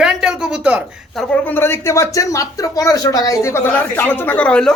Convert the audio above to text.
প্যান্টেল কবুতর। তারপর বন্ধুরা দেখতে পাচ্ছেন মাত্র 1500 টাকা। এই যে কথাটা আলোচনা করা হলো।